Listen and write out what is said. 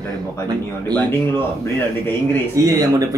Dari Boca Junior dibanding lu beli dari Liga Inggris. Iya, yang udah.